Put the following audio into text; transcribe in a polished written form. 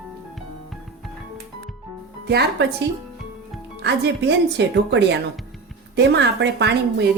ત્યાર પછી આ જે પેન છે ઢોકળિયાનો, તેમાં આપણે પાણી ઉમેરી.